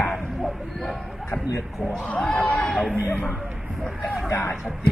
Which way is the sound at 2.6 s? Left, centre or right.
Centre.